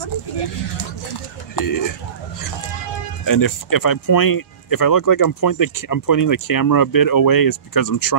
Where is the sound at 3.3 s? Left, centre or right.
Left.